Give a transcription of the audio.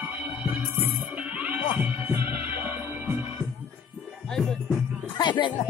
అయిపోయింది.